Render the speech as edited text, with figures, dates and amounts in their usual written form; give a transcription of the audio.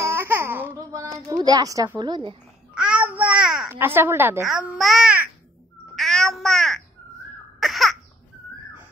দে Ashraful, দে Ashraful দে।